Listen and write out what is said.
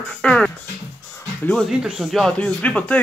Ļoti interesanti, jā, tad jūs gribat teikt,